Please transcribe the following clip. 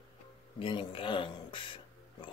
Gangs.